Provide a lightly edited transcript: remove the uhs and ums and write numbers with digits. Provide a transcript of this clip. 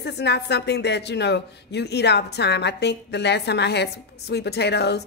This is not something that, you know, you eat all the time. I think the last time I had sweet potatoes